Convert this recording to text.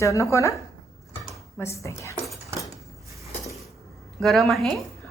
नको ना? मस्त आहे, घ्या. गरम आहे.